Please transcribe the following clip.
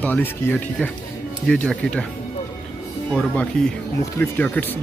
40 की है, ठीक है। ये जैकेट है और बाकी मुख्तलिफ जैकेट्स।